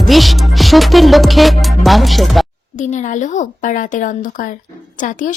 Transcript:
20 সত্যের লক্ষ্যে মানুষের দিনের আলো হোক বা রাতের অন্ধকার, জাতীয়।